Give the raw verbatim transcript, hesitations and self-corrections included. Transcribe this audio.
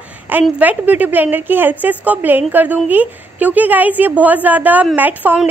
And wait beauty blender की help से इसको ब्लेंड कर दूंगी, क्योंकि गाइज ये बहुत ज़्यादा मैट फाउंडेशन।